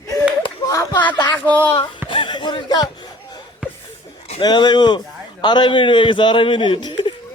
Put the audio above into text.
বাবা থাকো পরিষ্কার। দেখা যাইব 2.5 মিনিট হয়ে গেছে, 2.5 মিনিট।